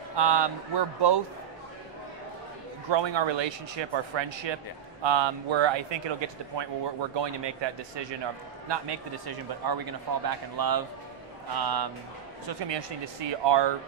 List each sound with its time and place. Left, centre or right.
0.1 s speech: right
2.9 s speech: right